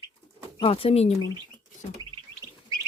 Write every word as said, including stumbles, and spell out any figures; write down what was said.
А, це мінімум. Все.